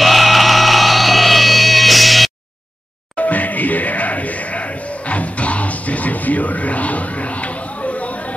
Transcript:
Many years have passed as a funeral.